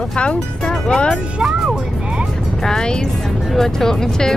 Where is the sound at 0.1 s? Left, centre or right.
Left.